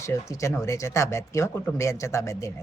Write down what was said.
तिच्या नवऱ्याच्या ताब्यात किंवा कुटुंबियांच्या ताब्यात देण्यात.